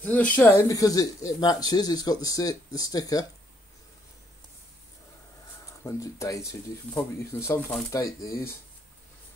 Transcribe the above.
It's a shame because it matches. It's got the sticker. When's it dated? You can sometimes date these.